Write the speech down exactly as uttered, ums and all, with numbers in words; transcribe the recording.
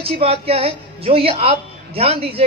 अच्छी बात क्या है, जो ये आप ध्यान दीजिए।